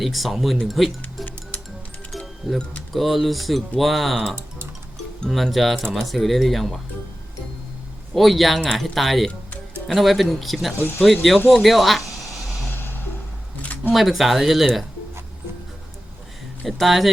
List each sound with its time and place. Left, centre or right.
0.0 s speech: centre
2.4 s speech: centre
5.3 s speech: centre
8.1 s speech: centre
11.4 s a sound: centre
12.7 s a sound: left
13.9 s speech: centre
16.6 s speech: centre